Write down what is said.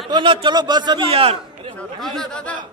तो ना चलो बस अभी यार।